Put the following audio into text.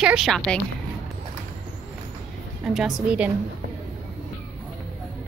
Chair shopping. I'm Joss Whedon.